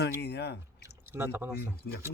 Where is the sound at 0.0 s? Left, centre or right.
Left.